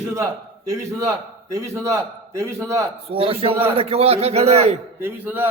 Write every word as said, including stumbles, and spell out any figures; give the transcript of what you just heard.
हजार, तेवीस हजार, तेवीस हजार, तेवीस हजार. सोळा शंभर टक्के ओळखा खडे. तेवीस हजार.